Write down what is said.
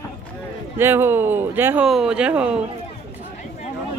जय हो, जय हो, जय हो।